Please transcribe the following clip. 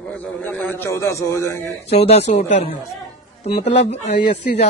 मेरे यहाँ 1400 हो जाएंगे। 1400 वोटर हैं। तो मतलब SC।